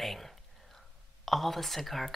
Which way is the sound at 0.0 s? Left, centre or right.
Centre.